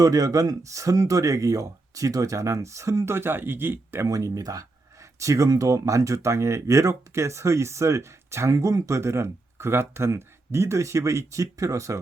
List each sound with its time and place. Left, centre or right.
0.0 s speech: right
4.0 s speech: right